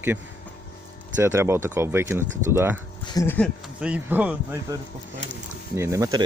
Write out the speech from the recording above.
Це треба отако викинути туди. Заїбав, одна й те же повторюється. Ні, не матери.